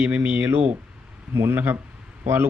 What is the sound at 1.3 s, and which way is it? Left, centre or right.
Speech, right.